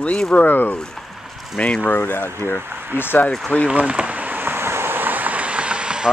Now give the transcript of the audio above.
Lee Road, main road out here, east side of Cleveland.